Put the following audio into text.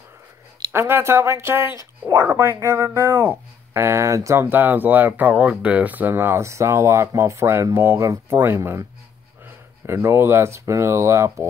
I'm gonna tell make change. What am I gonna do? And sometimes I like to talk like this, and I sound like my friend Morgan Freeman. You know that spinning the apple.